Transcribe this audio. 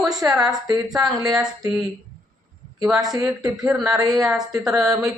हुशार असती, चांगली असती किंवा अशी एकटी फिरणारी असती तर मी.